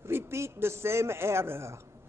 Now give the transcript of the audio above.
Repeat the same error.